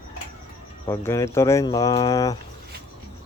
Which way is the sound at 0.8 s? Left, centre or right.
Centre.